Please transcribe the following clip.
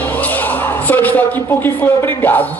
Só estou aqui porque fui obrigado.